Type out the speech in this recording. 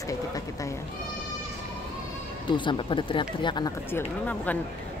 Kayak kita-kita ya. Tuh sampai pada teriak-teriak anak kecil. Ini mah bukan.